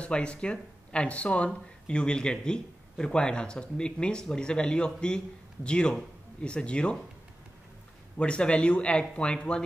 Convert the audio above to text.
Y square, and so on. You will get the required answer. It means what is the value of the 0 is a 0. What is the value at 0.1?